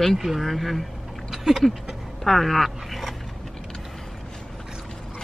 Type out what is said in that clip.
Thank you or anything. Probably not.